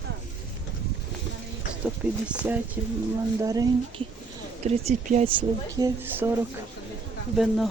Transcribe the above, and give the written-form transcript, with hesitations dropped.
150 мандаринки, 35 сливки, 40 виноград.